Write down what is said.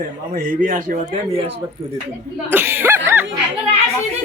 মামা হেভি আশীর্বাদ দেয়, মেয়ে আশীর্বাদ কেউ দিত না।